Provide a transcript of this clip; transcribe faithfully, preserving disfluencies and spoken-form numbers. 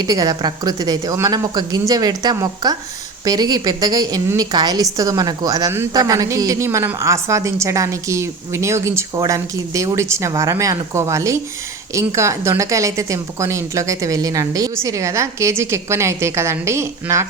కదా ప్రకృతిది అయితే. మనం ఒక గింజ పెడితే ఆ మొక్క పెరిగి పెద్దగా ఎన్ని కాయలు ఇస్తుందో మనకు. అదంతా మనకి మనం ఆస్వాదించడానికి, వినియోగించుకోవడానికి దేవుడిచ్చిన వరమే అనుకోవాలి. ఇంకా దొండకాయలు అయితే తెంపుకొని ఇంట్లోకి అయితే వెళ్ళినండి. చూసిరు కదా, కేజీకి ఎక్కువనే అవుతాయి కదండి. నాకు.